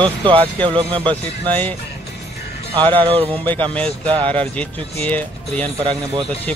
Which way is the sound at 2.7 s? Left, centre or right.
Right.